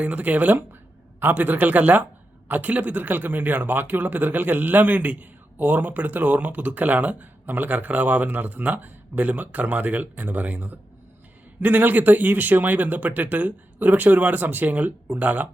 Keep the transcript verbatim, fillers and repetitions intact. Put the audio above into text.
പറയുന്നത് കേവലം ആ പിതൃക്കൾക്കല്ല, അഖില പിതൃക്കൾക്കും വേണ്ടിയാണ്. ബാക്കിയുള്ള പിതൃക്കൾക്കെല്ലാം വേണ്ടി ഓർമ്മപ്പെടുത്തൽ, ഓർമ്മ പുതുക്കലാണ് നമ്മൾ കർക്കിടകവാവിന് നടത്തുന്ന ബലി കർമാദികൾ എന്ന് പറയുന്നത്. ഇനി നിങ്ങൾക്ക് ഇത് ഈ വിഷയവുമായി ബന്ധപ്പെട്ടിട്ട് ഒരുപക്ഷെ ഒരുപാട് സംശയങ്ങൾ ഉണ്ടാകാം.